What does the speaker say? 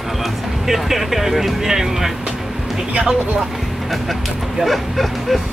خلاص. يلا. يلا.